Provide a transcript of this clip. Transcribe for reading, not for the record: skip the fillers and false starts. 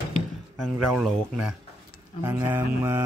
Ăn rau luộc nè, ăn.